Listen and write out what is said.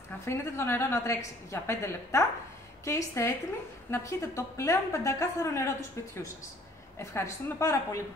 Αφήνετε το νερό να τρέξει για 5 λεπτά και είστε έτοιμοι να πιείτε το πλέον πεντακάθαρο νερό του σπιτιού σας. Ευχαριστούμε πάρα πολύ που